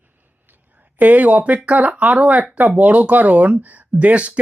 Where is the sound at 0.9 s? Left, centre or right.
Right.